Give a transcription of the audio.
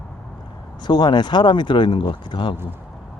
속 안에 사람이 들어있는 것 같기도 하고.